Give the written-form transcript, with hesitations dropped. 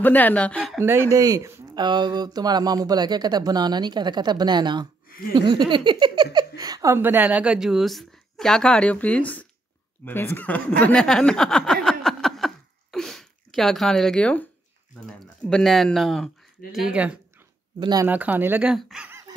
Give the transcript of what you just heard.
बनाना नहीं नहीं, तुम्हारा मामू भला क्या कहता है, बनाना नहीं कहता, कहता बनाना। हम बनाना का जूस। क्या खा रहे हो प्रिंस? बनाना। क्या खाने लगे हो? बनाना। बनाना, ठीक है, बनाना खाने लगा।